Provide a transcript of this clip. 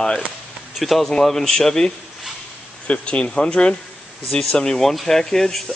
2011 Chevy 1500 Z71 package, the